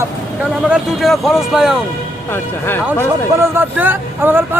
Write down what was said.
কারণ আমার 2 টাকা খরচ নাই এখন। আচ্ছা, হ্যাঁ, এখন সব খরচ বাদ দিয়ে আমার।